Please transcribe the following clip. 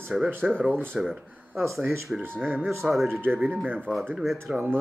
Sever, sever, oğlu sever. Aslında hiçbirisini sevmiyor. Sadece cebinin menfaatini ve tiranlığı.